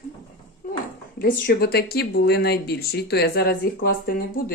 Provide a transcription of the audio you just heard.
Ну, десь щоб отакі були найбільші. І то я зараз їх класти не буду.